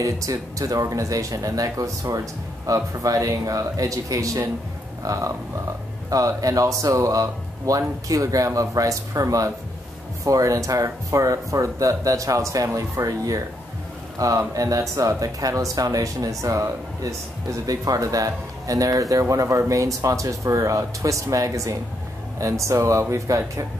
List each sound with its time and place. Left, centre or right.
0.0 s a man's voice: right